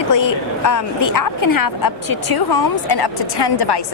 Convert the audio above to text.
The app can have up to 2 homes and up to 10 devices.